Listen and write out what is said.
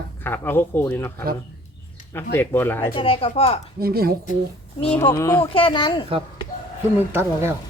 ครับเอาหกคู่นี่เนาะครับ ครับ อ่ะเด็กบ่หลาย จะได้ก็พ่อ มีหกคู่ มีหกคู่แค่นั้น ครับชุดมึงตัดออกแล้ว